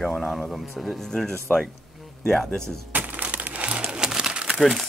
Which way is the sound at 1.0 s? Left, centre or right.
Centre.